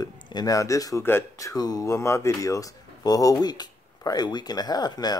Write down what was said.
And now this fool got two of my videos for a whole week. Probably a week and a half now.